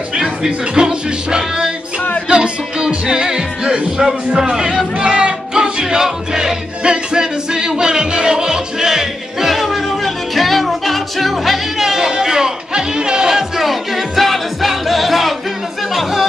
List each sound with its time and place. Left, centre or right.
0.1 s music: centre
4.4 s crowd: centre
6.8 s music: right
9.5 s music: centre
12.1 s speech: centre